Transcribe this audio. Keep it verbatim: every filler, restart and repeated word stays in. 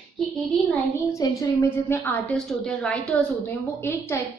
कि eighteen nineteen century में जितने आर्टिस्ट होते हैं, राइटर्स होते हैं, वो एक टाइप।